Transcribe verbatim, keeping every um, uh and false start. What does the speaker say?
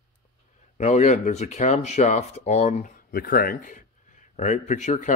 Now again, there's a camshaft on the crank, right? Picture